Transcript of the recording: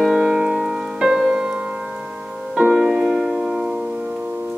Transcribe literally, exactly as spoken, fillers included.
(no speech)